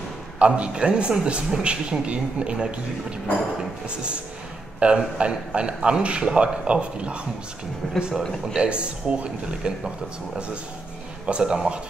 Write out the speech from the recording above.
An die Grenzen des Menschlichen gehenden Energie über die Bühne bringt. Es ist ein Anschlag auf die Lachmuskeln, würde ich sagen. Und er ist hochintelligent noch dazu. Also es, was er da macht.